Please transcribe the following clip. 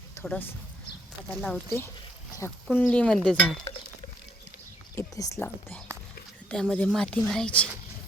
थोडंसं आता लावते ह्या कुंडीमध्ये झाड, इथेच लावते. त्यामध्ये माती भरायची.